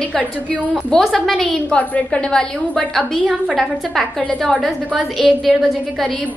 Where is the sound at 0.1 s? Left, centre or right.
Centre.